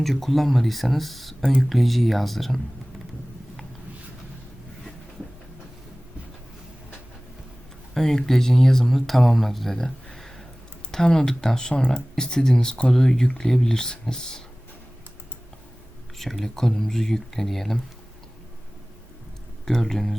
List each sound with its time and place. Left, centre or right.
0.0 s speech: centre
7.9 s speech: centre
16.1 s speech: centre
19.6 s speech: centre